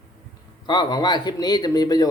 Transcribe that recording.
ก็หวังว่าคลิปนี้จะมีประโยชน์